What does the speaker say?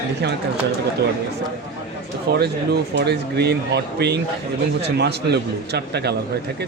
দেখি আমার কাছে চার্জারটা কত ওয়াট আছে। তো forest blue, forest green, hot pink এবং হচ্ছে মার্শমেলো ব্লু, চারটা কালার হয়ে থাকে।